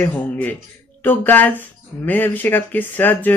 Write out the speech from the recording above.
होंगे। तो गाइस मैं अभिषेक आपके साथ जो।